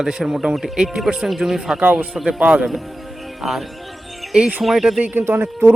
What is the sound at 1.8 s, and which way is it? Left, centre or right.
Speech, right.